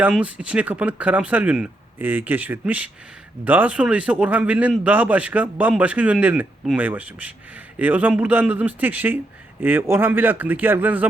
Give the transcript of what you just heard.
Yalnız, içine kapanık, karamsar yönünü keşfetmiş. Daha sonra ise Orhan Veli'nin daha başka, bambaşka yönlerini bulmaya başlamış. O zaman burada anladığımız tek şey Orhan Veli hakkındaki yargıların zaman